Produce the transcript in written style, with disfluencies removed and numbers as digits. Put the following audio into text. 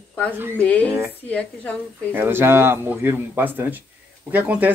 Quase um mês, se é que já não fez. Elas já morreram bastante. O que acontece?